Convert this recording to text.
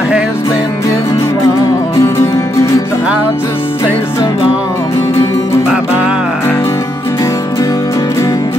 Hair's been getting long, so I'll just say so long. Bye-bye.